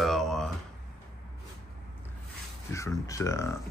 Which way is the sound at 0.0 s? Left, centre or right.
Centre.